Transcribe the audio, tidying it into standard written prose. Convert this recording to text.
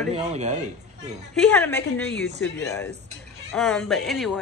I only got 8. Yeah. He had to make a new YouTube, you guys. But anyway.